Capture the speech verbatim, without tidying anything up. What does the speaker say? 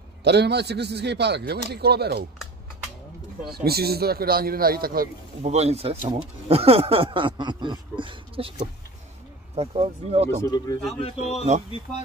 Tady normálně cyklistický park, kde oni ty kola berou? Myslíš, že se to jako dá někde najít takhle u Popelnice samo? Těžko. Těžko. Tak to víme o tom. Jsou dobrý řidiči. No.